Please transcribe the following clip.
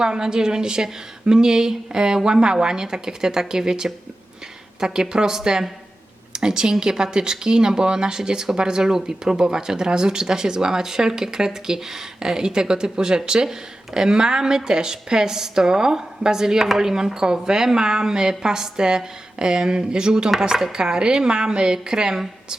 Mam nadzieję, że będzie się mniej łamała, nie tak jak te takie, wiecie, takie proste, cienkie patyczki, no bo nasze dziecko bardzo lubi próbować od razu, czy da się złamać wszelkie kredki i tego typu rzeczy. Mamy też pesto bazyliowo-limonkowe, mamy pastę, żółtą pastę curry, mamy krem z